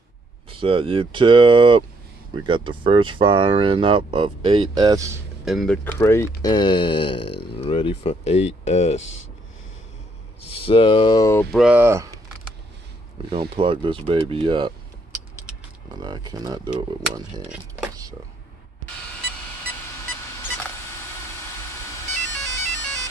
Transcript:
What's up, YouTube? We got the first firing up of 8S in the crate and ready for 8S. So, bruh, we're gonna plug this baby up. But I cannot do it with one hand, so.